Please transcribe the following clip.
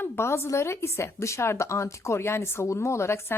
Bazıları ise dışarıda antikor yani savunma olarak sen